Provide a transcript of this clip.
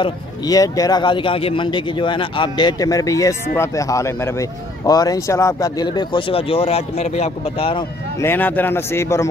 ये डेरा गाजी खान की मंडी की जो है ना अपडेट है मेरे भाई, ये सूरत हाल है मेरे भाई। और इंशाल्लाह आपका दिल भी खुश होगा। जो रेट मेरे भाई आपको बता रहा हूँ, लेना देना नसीब और।